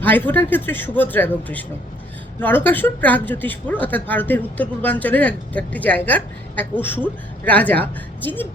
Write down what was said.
ভাইফোঁটার ক্ষেত্রে সুভদ্রা এবং কৃষ্ণ। নরকাসুর প্রাগজ্যোতিষপুর অর্থাৎ ভারতের উত্তর পূর্বাঞ্চলের একটি জায়গার এক অসুর রাজা, যিনি